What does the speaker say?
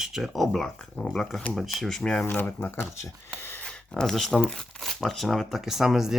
Jeszcze Oblak. Oblaka chyba dzisiaj już miałem nawet na karcie. A zresztą, patrzcie, nawet takie same zdjęcie.